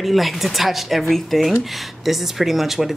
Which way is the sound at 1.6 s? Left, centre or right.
Centre.